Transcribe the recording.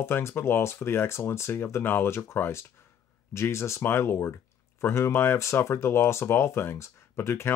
Things but loss for the excellency of the knowledge of Christ Jesus my Lord, for whom I have suffered the loss of all things, but do count.